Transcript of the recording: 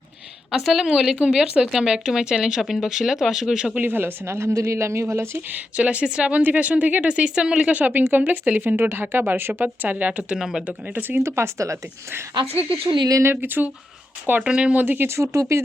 আসসালামু আলাইকুম viewers, welcome back to my channel shopping box Shila. তো আশা করি সকলেই ভালো আছেন। আলহামদুলিল্লাহ, আমিও ভালো আছি। চলে আসছি শ্রাবন্তী ফ্যাশন থেকে। এটা হচ্ছে eastern Mallika shopping complex, elephant road, Dhaka 1205 478 নম্বর দোকান। এটা হচ্ছে কিন্তু পাঁচতলাতে। আজকে কিছু লিলেনের, কিছু কটনের মধ্যে কিছু টু পিস।